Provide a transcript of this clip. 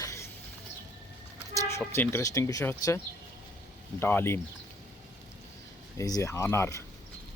সবচেয়ে ইন্টারেস্টিং বিষয় হচ্ছে ডালিম, এই যে আনার।